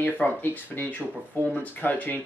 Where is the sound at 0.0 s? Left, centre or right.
Left.